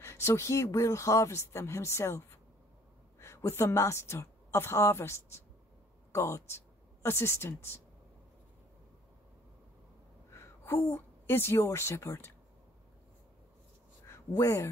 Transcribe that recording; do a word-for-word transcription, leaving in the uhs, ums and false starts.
So he will harvest them himself with the Master of Harvests, God's assistance. Who is your shepherd? Where